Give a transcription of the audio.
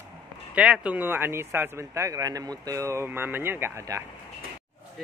Oke, tunggu Anissa sebentar kerana motor mamanya gak ada.